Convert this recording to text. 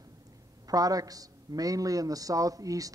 Products mainly in the southeast.